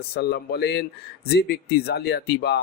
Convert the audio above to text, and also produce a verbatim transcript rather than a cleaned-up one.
সাল্লাম বলেন, যে ব্যক্তি জালিয়াতি বা